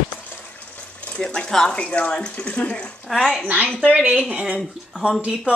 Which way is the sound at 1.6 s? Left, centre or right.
Left.